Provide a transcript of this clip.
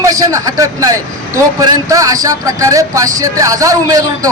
Machine हटत नाही तोपर्यंत अशा प्रकारे 500 ते 1000 उमेदवार.